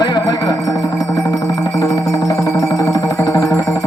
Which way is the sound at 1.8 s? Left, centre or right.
Left.